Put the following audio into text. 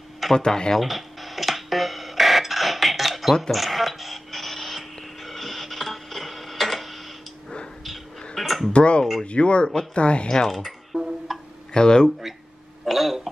What the hell? What the? Bro, you are... What the hell? Hello? Hello?